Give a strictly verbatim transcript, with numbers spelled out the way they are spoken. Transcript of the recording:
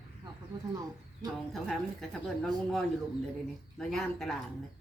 เขาขอโทษทางน้อง น้องเท่าทำกระทะเบิ้ลเรางงอยู่หลุมเลยเดี๋ยวนี้เราย่ามตารางเลย